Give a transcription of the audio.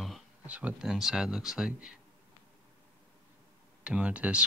That's what the inside looks like. Demo disc.